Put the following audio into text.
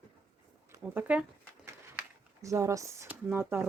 Отаке. Зараз на таро.